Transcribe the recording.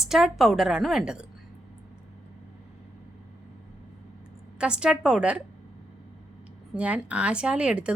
Custard പൗഡറാണ് വേണ്ടത്. Custard powder ഞാൻ ആശാളി എടുത്തത്.